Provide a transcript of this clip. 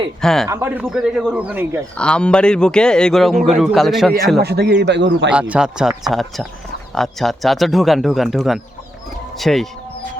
হ্যাঁ। আমবাড়ির বুকে দেখে গরু উঠে নেই। আমবাড়ির বুকে এই রকম গরু কালেকশন ছিল। মাসে থেকে এই গরু পাই। আচ্ছা আচ্ছা আচ্ছা আচ্ছা আচ্ছা আচ্ছা আচ্ছা, ঢোকান ঢোকান ঢোকান। সেই।